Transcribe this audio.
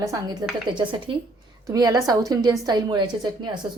सांगितलं तर त्याच्यासाठी तुम्ही याला south Indian style मुळ्याची चटणी असं.